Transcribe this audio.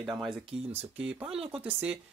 Dar mais aqui, não sei o que, para não acontecer.